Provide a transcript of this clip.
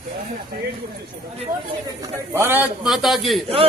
భారత్ మాతాకి.